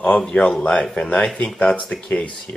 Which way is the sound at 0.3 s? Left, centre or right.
Centre.